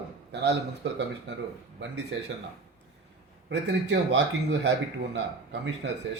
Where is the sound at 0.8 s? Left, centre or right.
Right.